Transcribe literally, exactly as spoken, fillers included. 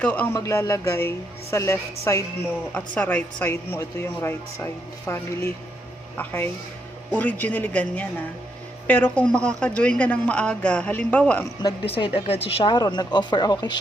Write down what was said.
Ikaw ang maglalagay sa left side mo at sa right side mo. Ito yung right side. Family. Okay? Originally ganyan ah. Pero kung makaka-join ka ng maaga, halimbawa, nag-decide agad si Sharon, nag-offer ako kay.